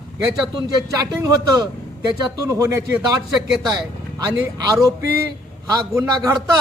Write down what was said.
याच्यातून जे चॅटिंग होतं त्याच्यातून होण्याची दाट शक्यता आहे आणि आरोपी हा गुन्हा घडता.